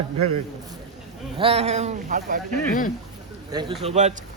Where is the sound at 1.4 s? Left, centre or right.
Centre.